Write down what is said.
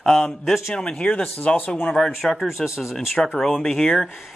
This gentleman here, this is also one of our instructors. This is Instructor Owenby here.